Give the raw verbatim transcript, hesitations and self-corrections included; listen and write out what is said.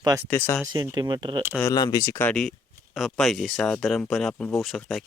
पाच ते सहा सेंटीमीटर लांबीची काडी पाहिजे. साधारणपणे आपण बघू शकता.